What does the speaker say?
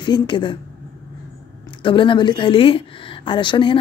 شايفين كده؟ طب أنا بليتها ليه؟ علشان هنا.